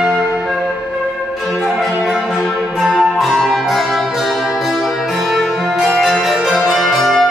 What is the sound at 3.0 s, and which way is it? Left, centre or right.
Music, centre.